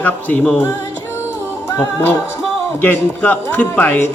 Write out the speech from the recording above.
ครับ4 โมง 6 โมงเย็นก็ขึ้นไป